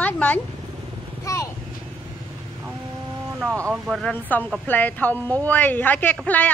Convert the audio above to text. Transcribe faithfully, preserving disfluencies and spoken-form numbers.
ម៉េចមិញ អូណអូនបរិនសុំកាផ្លេធំមួយហើយគេកាផ្លេ។